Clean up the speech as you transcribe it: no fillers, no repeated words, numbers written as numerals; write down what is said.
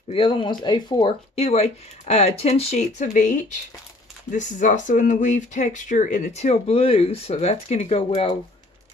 The other one was A4. Either way, 10 sheets of each. This is also in the weave texture in the teal blue, so that's going to go well.